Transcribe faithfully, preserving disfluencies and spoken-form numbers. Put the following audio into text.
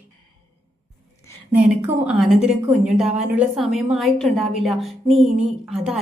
നിനക്കും ആനന്ദിനും കുഞ്ഞുണ്ടാവാനുള്ള സമയമായിട്ടുണ്ടാവില്ല. നീ ഇനി അത്.